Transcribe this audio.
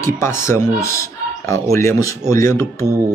Que passamos, olhando para